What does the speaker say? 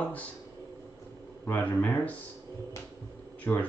Roger Maris, George.